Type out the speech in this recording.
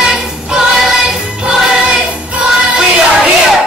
We are here!